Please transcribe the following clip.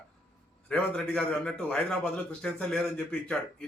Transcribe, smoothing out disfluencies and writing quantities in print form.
రేవంత్ రెడ్డి గారు అన్నట్టు హైదరాబాద్లో క్రిస్టియన్సే లేరని చెప్పి ఇచ్చాడు.